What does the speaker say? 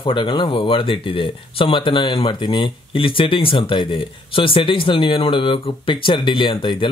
ಫೋಟೋಗಳನ್ನ ಒಡೆದಿಟ್ಟಿದೆ. ಸೊ ಮತ್ತೆ ನಾನು ಏನ್ ಮಾಡ್ತೀನಿ, ಇಲ್ಲಿ ಸೆಟ್ಟಿಂಗ್ಸ್ ಅಂತ ಇದೆ. ಸೊ ಸೆಟ್ಟಿಂಗ್ಸ್ ನಲ್ಲಿ ನೀವೇನ್ ಮಾಡಬೇಕು, ಪಿಕ್ಚರ್ ಡಿಲೇ ಅಂತ ಇದೆಯಲ್ಲ.